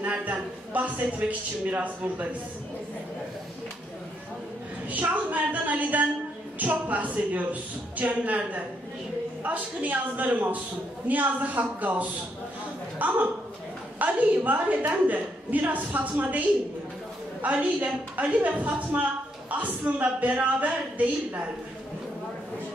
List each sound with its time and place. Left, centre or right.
0.1 s a sound: right
1.7 s a woman's voice: right
4.8 s a woman's voice: right